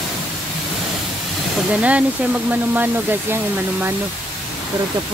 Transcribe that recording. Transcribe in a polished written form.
Pag ganahan ni siya magmano-mano guys, yang imano-mano. Pero.